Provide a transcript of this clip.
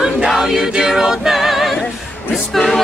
Now, you dear old man, whisper.